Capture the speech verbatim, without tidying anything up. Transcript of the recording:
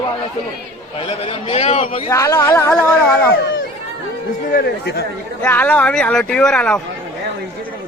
ए, आलो आलो आलो आलो आलो. ए, आलो आम्ही, आलो, टीव्हीवर आलो.